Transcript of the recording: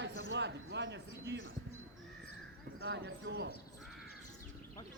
Владик, Ваня, середина. Встань, Артем.